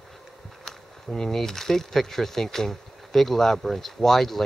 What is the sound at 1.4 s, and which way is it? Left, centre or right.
Speech, centre.